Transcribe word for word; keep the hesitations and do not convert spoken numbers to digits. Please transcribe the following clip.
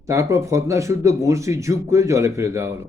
তারপর ফতনা শুদ্ধ বড়শি ঝুপ করে জলে ফেলে দেওয়া হলো।